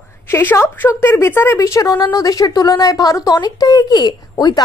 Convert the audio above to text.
সেই সব শক্তির বিচারে বিশ্বের অন্যান্য দেশের তুলনায় ভারত অনেকটাই এগিয়ে। ওই।